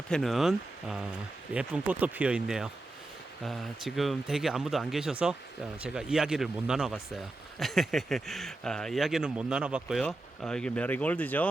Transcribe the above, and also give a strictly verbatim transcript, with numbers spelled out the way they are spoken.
앞에는 어, 예쁜 꽃도 피어 있네요. 아, 지금 대개 아무도 안 계셔서 어, 제가 이야기를 못 나눠봤어요. 아, 이야기는 못 나눠봤고요. 아, 이게 메리골드죠.